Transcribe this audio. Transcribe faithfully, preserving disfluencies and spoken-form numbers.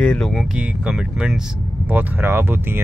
लोगों की कमिटमेंट्स बहुत ख़राब होती हैं।